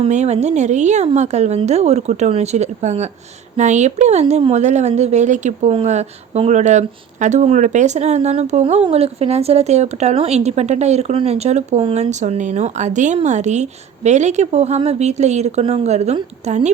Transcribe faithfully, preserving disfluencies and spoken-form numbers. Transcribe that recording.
வந்து நிறைய அம்மாக்கள் வந்து ஒரு குற்ற உணர்ச்சியில் இருப்பாங்க. நான் எப்படி வந்து முதல்ல வந்து வேலைக்கு போங்க, உங்களோட அது உங்களோட பேஷனாக இருந்தாலும் போங்க, உங்களுக்கு ஃபினான்ஷியலாக தேவைப்பட்டாலும் இண்டிபெண்ட்டாக இருக்கணும்னு நினச்சாலும் போங்கன்னு சொன்னேனோ, அதே மாதிரி வேலைக்கு போகாமல் வீட்டில் இருக்கணுங்கிறதும் தனி.